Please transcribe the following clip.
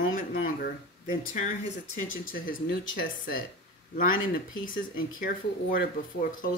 Moment longer, then turned his attention to his new chess set, lining the pieces in careful order before closing.